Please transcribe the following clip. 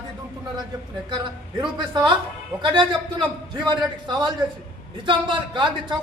దున్నుతున్నారని చెప్తున్నా. ఎక్కడ నిరూపిస్తావా? ఒకటే చెప్తున్నాం, జీవన్ రెడ్డికి సవాల్ చేసి నిజామాబాద్ గాంధీ చౌక్.